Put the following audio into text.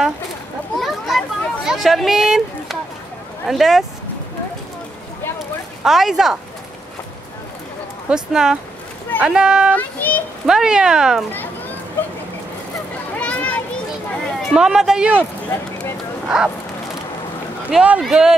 Sharmeen, and this Aiza, Husna, Anam, Mariam, Muhammad Ayub. Up. You're all good.